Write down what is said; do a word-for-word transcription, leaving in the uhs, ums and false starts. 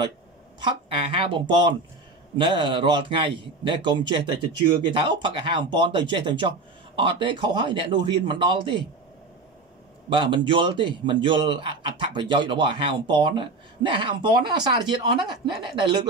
ផឹកអាហារបំប៉នណារាល់ថ្ងៃណា កុំចេះតែជឿគេថា អូ ផឹកអាហារបំប៉នទៅចេះទៅចុះ អត់ទេ ខុសហើយ អ្នកនោះរៀនមិនដល់ទេ បាទ មិនយល់ទេ មិនយល់អត្ថប្រយោជន៍របស់អាហារបំប៉នណា។ អាហារបំប៉នណា សារជាតិអស់ហ្នឹងណែដែលលើក